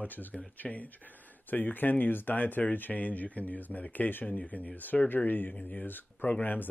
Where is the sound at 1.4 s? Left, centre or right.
Left.